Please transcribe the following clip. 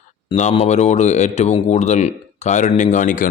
നാം അവരോട് ഏറ്റവും കൂടുതൽ കാരുണ്യം കാണിക്കേണ്ടത്.